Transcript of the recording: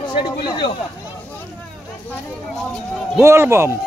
Bol bomb.